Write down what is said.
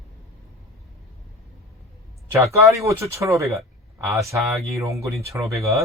자, 까리고추 1,500원, 아사기 롱그린 1,500원.